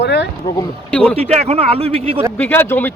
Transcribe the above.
প্রতিটা এখনো আলু বিক্রি করতে বিঘা জমি।